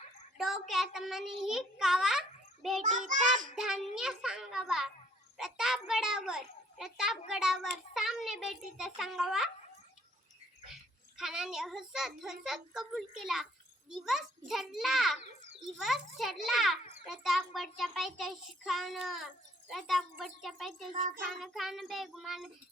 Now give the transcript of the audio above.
डोक्यात मणी हिकावा, भेटीचा धान्य सांगावा. प्रतापगडावर सामने भेटीचा सांगावा. खानाने हसत हसत कबूल केला. दिवस ठरला, दिवस ठरला. प्रतापगडच्या पायथ्याशी खान बेगुमान.